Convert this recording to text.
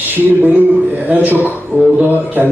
Şiir benim en çok orada kendi.